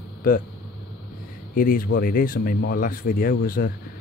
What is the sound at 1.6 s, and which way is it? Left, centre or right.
Speech, left.